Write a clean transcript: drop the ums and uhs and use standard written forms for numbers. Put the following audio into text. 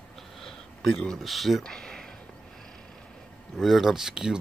People with the shit. We got to excuse.